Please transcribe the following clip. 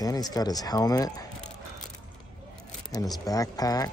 Danny's got his helmet and his backpack.